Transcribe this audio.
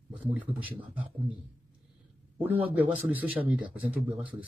But mo rí i pé bó ṣe máa bá kú nìyí. Ó ní wọ́n gbé ẹ wá sórí social media, kò sẹ́ni tó gbé ẹ wá sórí.